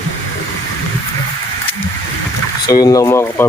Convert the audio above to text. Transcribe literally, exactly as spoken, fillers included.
So yun lang mga.